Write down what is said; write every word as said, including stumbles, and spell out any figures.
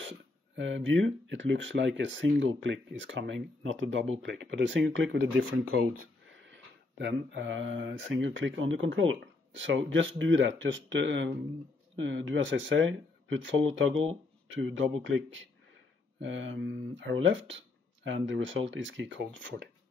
Uh, view, it looks like a single click is coming, not a double click, but a single click with a different code than a single click on the controller. So just do that. Just um, uh, do as I say, put follow toggle to double click um, arrow left, and the result is key code forty.